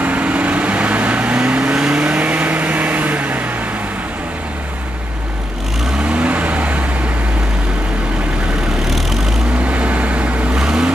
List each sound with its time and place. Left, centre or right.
0.0 s vehicle: right
6.0 s vehicle: right
8.9 s vehicle: centre
9.7 s vehicle: right